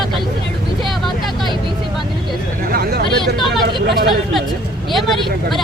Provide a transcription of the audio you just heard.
కలిసి నేడు విజయవంతంగా ఈ బీసీ బంద్ను చేస్తున్నారు. మరి ఎంతో మందికి ప్రశ్నలు ఉండొచ్చు, ఏమని మరి.